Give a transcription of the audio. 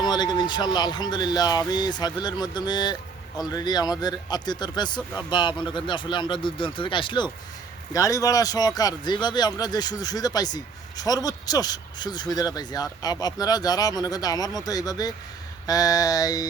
আলাইকুম। ইনশাল্লাহ আলহামদুলিল্লাহ, আমি সাইফুলের মাধ্যমে অলরেডি আমাদের আত্মীয়তার পেছ বা মনে করেন যে আসলে আমরা দূর দূরান্ত থেকে আসলেও গাড়ি ভাড়া সহকার যেভাবে আমরা যে সুযোগ সুবিধা পাইছি, সর্বোচ্চ সুযোগ সুবিধাটা পাইছি। আর আপনারা যারা মনে করেন যে আমার মতো এইভাবে এই।